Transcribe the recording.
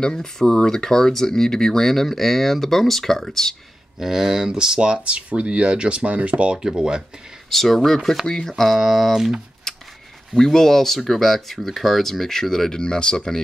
For the cards that need to be random and the bonus cards and the slots for the Just Minerz Ball giveaway. So real quickly, we will also go back through the cards and make sure that I didn't mess up any.